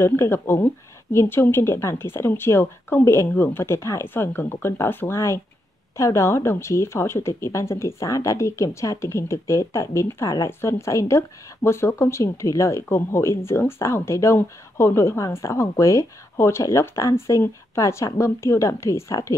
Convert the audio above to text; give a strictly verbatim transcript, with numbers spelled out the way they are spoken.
Lớn gây ngập úng. Nhìn chung trên địa bàn thị xã Đông Triều không bị ảnh hưởng và thiệt hại do ảnh hưởng của cơn bão số hai. Theo đó, đồng chí Phó Chủ tịch Ủy ban nhân dân thị xã đã đi kiểm tra tình hình thực tế tại bến phà Lại Xuân, xã Yên Đức, một số công trình thủy lợi gồm hồ Yên Dưỡng, xã Hồng Thái Đông, hồ Nội Hoàng, xã Hoàng Quế, hồ Chạy Lốc, xã An Sinh và trạm bơm thiêu Đạm Thủy, xã Thủy.